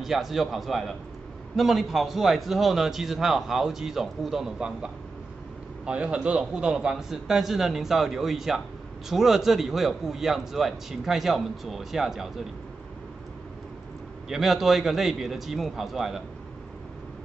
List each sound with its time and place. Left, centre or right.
0.0 s a man's voice: centre
14.3 s a man's voice: centre